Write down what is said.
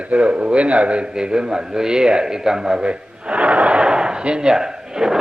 ဆိုတော့ အိုဝဲနာပဲသေဘေးမှလွတ်ရဲရဧကမှာပဲရှင်းကြ။